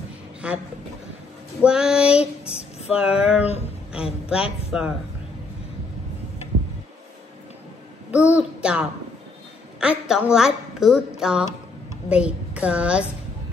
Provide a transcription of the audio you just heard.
Have white fur and black fur. Bulldog. I don't like bulldog because